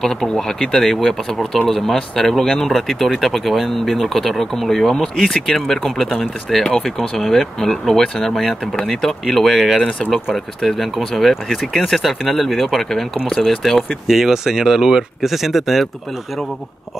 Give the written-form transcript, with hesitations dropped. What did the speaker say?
Pasar por Oaxaquita, de ahí voy a pasar por todos los demás. Estaré blogueando un ratito ahorita para que vayan viendo el cotorreo cómo lo llevamos. Y si quieren ver completamente este outfit, cómo se me ve, lo voy a estrenar mañana tempranito y lo voy a agregar en este vlog para que ustedes vean cómo se me ve. Así es que quédense hasta el final del video para que vean cómo se ve este outfit. Ya llegó el señor del Uber. ¿Qué se siente tener tu peluquero, papu?